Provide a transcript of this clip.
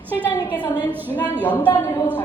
실장님께서는 중앙 연단으로.